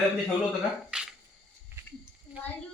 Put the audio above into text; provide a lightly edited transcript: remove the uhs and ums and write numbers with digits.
ठेवलं होतं का?